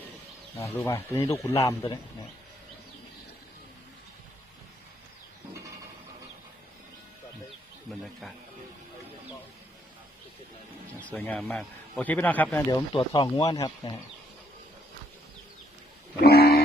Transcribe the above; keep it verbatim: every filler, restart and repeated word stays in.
นะดูมาตัวนี้ลูกขุนรามตัวนี้นะ บรรยากาศ สวยงามมาก โอเคพี่น้องครับนะเดี๋ยวผมตรวจทองง้วนครับนะฮะ